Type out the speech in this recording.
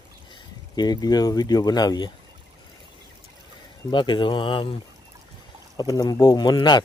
કે વિડીયો બનાવીએ. બાકી તો આમ આપણને બહુ મન ના.